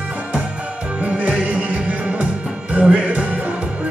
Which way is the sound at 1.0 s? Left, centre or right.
Right.